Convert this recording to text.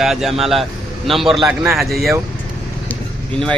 आज आम्हाला नंबर लागना हाजे येऊ. इन्वाइट.